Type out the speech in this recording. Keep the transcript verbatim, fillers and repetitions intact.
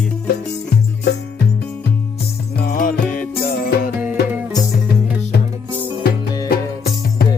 নরে চরে। ভীষণ কুলে।